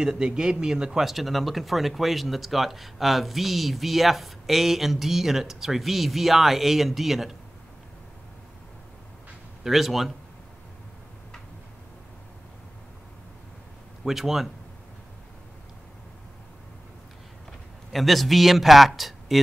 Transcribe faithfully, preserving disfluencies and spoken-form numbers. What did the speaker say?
That they gave me in the question, and I'm looking for an equation that's got uh, V, V F, A, and D in it. Sorry, V, V I, A, and D in it. There is one. Which one? And this V impact is